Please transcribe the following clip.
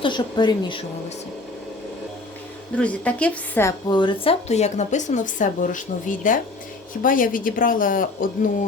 Щоб перемішувалося. Друзі, таке все по рецепту, як написано, все борошно війде. Хіба я відібрала одну.